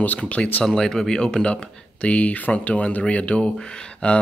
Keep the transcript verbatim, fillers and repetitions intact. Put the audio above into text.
Was complete sunlight where we opened up the front door and the rear door. Um,